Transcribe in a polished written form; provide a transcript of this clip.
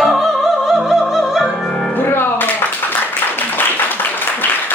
Браво!